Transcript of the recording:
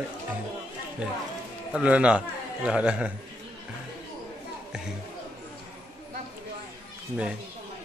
တၢ်ဘျုးနီၤ, မ့ၢ်.